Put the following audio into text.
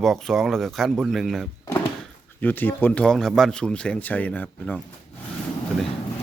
บอกสองแล้วก็ขั้นบนหนึ่งนะครับ อยู่ที่พลท้องนะครับบ้านซูมแสงชัยนะครับพี่น้อง ตัวนี้